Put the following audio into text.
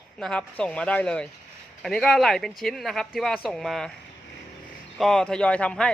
นะครับ ส่งมาได้เลย อันนี้ก็ไหลเป็นชิ้นนะครับที่ว่าส่งมา ก็ทยอยทำให้